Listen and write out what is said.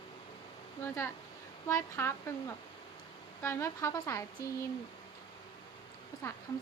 เราจะไหว้พระเป็นแบบ การไหว้พระภาษาจีน ภาษาคำ